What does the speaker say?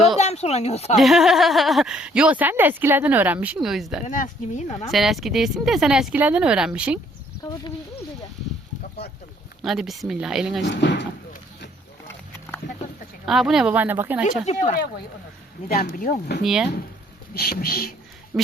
Gözlem sulanıyor sağ. Yo, sen de eskilerden öğrenmişsin ya o yüzden. Ben eski miyim ana? Sen eski değilsin de sen eskilerden öğrenmişsin. Kapatabildim mi dede? Kapattım. Hadi bismillah, elin acıdı. Aa, bu ne babaanne, bakın açar. Neden biliyor musun? Niye? Pişmiş.